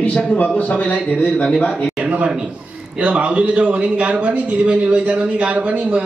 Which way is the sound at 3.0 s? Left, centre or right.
Right.